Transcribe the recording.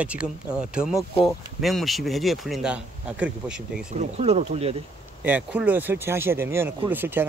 지금 더 먹고 맹물 시비를 해줘야 풀린다. 그렇게 보시면 되겠습니다. 그럼 쿨러를 돌려야 돼? 예, 쿨러 설치하셔야 되면 쿨러 설치하는.